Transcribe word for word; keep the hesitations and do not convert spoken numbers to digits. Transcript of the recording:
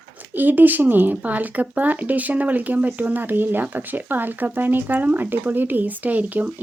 ഈ ഡിഷിനെ പാൽക്കപ്പ ഡിഷ് എന്ന് വിളിക്കാൻ പറ്റുമോ അറിയില്ല, പക്ഷേ പാൽക്കപ്പേനേക്കാളും അടിപൊളി ടേസ്റ്റ് ആയിരിക്കും.